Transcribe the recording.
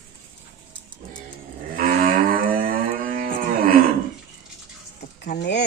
এখানে।